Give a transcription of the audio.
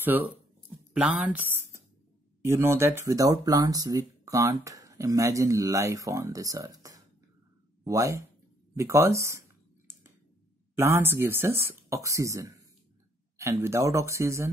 So plants, you know that without plants we can't imagine life on this earth. Why? Because plants gives us oxygen, and without oxygen